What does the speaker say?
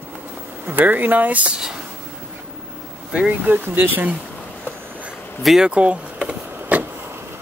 Very nice, very good condition vehicle.